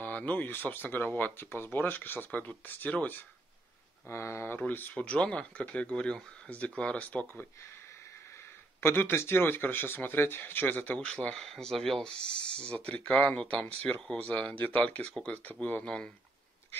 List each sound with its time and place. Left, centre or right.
0.0 s speech: left
4.1 s speech: left
4.6 s speech: left
8.8 s speech: left
11.3 s speech: centre